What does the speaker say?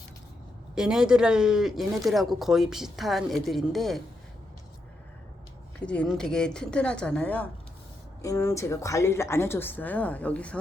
얘네들하고 거의 비슷한 애들인데 그래도 얘는 되게 튼튼하잖아요. 얘는 제가 관리를 안 해줬어요. 여기서.